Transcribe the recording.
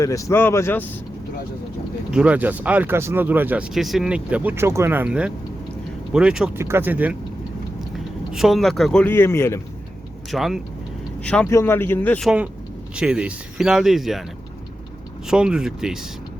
Enes, ne yapacağız? Duracağız hocam. Duracağız. Arkasında duracağız. Kesinlikle. Bu çok önemli. Buraya çok dikkat edin. Son dakika golü yemeyelim. Şu an Şampiyonlar Ligi'nde son şeydeyiz. Finaldeyiz yani. Son düzlükteyiz.